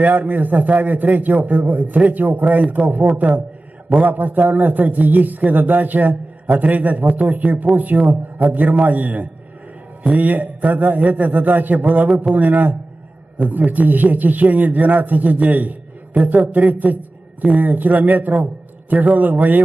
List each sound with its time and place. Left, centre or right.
0.0 s a man's voice: right